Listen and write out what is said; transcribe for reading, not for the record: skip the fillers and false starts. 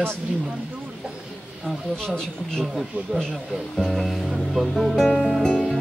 Современный. Булат Шалвович Окуджава, пожалуй.